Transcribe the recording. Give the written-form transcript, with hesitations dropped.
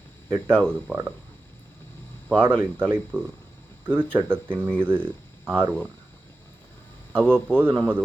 எட்டாவது பாடல். பாடலின் தலைப்பு திருச்சட்டத்தின் மீது ஆர்வம். அவ்வப்போது நமது